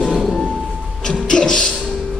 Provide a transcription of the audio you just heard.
To test.